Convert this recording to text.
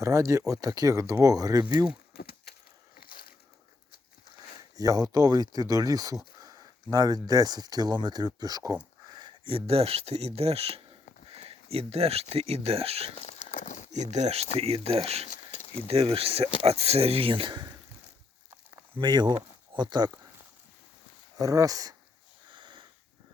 Раді отаких двох грибів я готовий йти до лісу навіть 10 кілометрів пішком. Ідеш ти, ідеш, ідеш ти, ідеш, ідеш ти, ідеш. І дивишся, а це він. Ми його отак раз.